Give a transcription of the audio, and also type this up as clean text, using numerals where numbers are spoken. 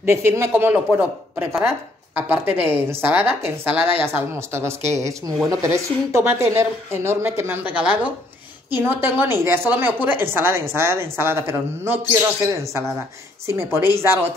Decirme cómo lo puedo preparar, aparte de ensalada, que ensalada ya sabemos todos que es muy bueno, pero es un tomate enorme que me han regalado y no tengo ni idea, solo me ocurre ensalada, ensalada, ensalada, pero no quiero hacer ensalada. Si me podéis dar